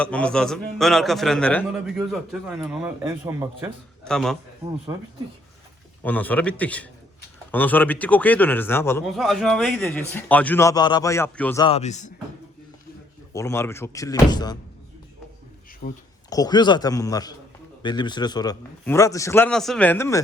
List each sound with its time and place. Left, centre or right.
0.0 s a man's voice: centre
6.0 s a man's voice: centre
13.3 s a man's voice: centre
15.8 s speech: left
16.3 s a man's voice: centre